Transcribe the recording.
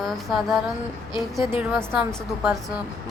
साधारण 1 ते 1.5 वाजता आमचं दुपारचं.